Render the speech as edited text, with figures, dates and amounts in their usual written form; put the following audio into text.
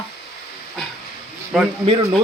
మీరు.